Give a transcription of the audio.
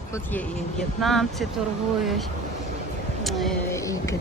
Тут є і в'єтнамці торгують, і